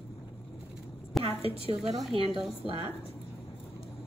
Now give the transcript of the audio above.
I have the two little handles left.